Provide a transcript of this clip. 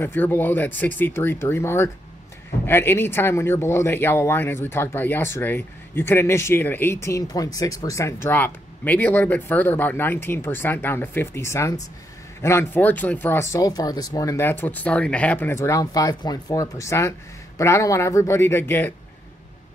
If you're below that 63.3 mark, at any time when you're below that yellow line, as we talked about yesterday, you could initiate an 18.6% drop, maybe a little bit further, about 19% down to 50 cents. And unfortunately for us so far this morning, that's what's starting to happen is we're down 5.4%. But I don't want everybody to get